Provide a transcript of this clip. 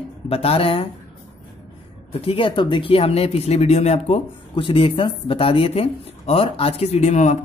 बता रहे हैं। तो ठीक है, तो देखिए हमने पिछले वीडियो में आपको कुछ रिएक्शंस बता दिए थे और आज के इस वीडियो में हम।